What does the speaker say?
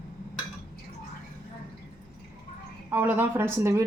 அவ்வளோதான் ஃப்ரெண்ட்ஸ் இந்த வீடியோ.